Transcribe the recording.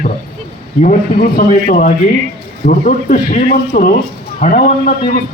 ಇವತ್ತಿಗೂ ಸಮೇತವಾಗಿ ದೊಡ್ಡ ದೊಡ್ಡ ಶ್ರೀಮಂತರು ಹಣವನ್ನ ದೇವಸ್ಥಾನ.